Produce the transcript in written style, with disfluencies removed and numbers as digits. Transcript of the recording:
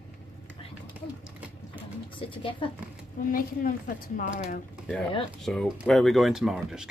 Mix it together. We're making them for tomorrow. Yeah. So where are we going tomorrow, Jessica?